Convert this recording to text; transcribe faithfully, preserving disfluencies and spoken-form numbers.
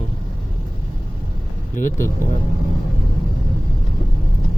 หรือตึกนะครับ